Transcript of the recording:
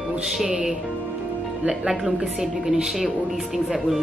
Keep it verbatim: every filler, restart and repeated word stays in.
We'll share, like Lumka said, we're going to share all these things that we're